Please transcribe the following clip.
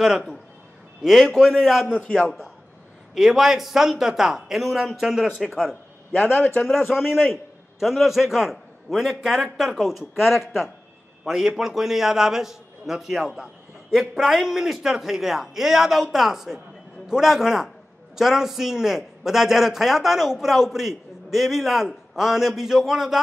હતું, એ કોઈને યાદ નથી આવતા. એવા એક સંત હતા, એનું નામ ચંદ્રશેખર. યાદ આવે? ચંદ્રસ્વામી નહીં, ચંદ્રશેખર. હું એને કેરેક્ટર કહું છું, કેરેક્ટર. પણ એ પણ કોઈને યાદ આવે નથી આવતા. એક પ્રાઇમ મિનિસ્ટર થઈ ગયા, એ યાદ આવતા હશે થોડા ઘણા. ચરણસિંહને બધા જ્યારે થયા હતા ને ઉપરા ઉપરી, દેવીલાલ અને બીજો કોણ હતા?